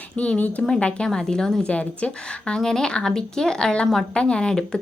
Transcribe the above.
ഇനി എണീക്കുമ്പോൾ ഉണ്ടാക്കിയാൽ മതിയല്ലോ എന്ന് വിചാരിച്ച് അങ്ങനെ അബിക്ക് ഉള്ള മുട്ട ഞാൻ അടുപ്പത്ത്.